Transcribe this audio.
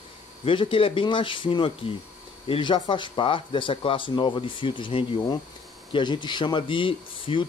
Veja que ele é bem mais fino aqui. Ele já faz parte dessa classe nova de filtros hang-on, que a gente chama de filtro.